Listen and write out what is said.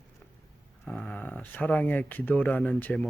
사랑의 기도라는 제목.